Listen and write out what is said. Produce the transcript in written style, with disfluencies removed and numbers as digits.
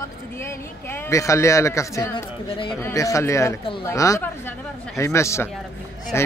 الوقت ديالي كامل. ربي يخليها لك أختي، ربي يخليها لك. ها؟ دابا رجع، دابا رجع. هي ماشية. يا ربي.